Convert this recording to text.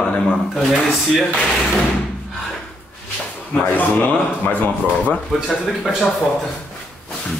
Né, mano? Então já inicia. Mais uma prova. Vou deixar tudo aqui pra tirar foto.